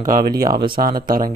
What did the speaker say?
තරඟාවලියේ අවසාන තරඟ.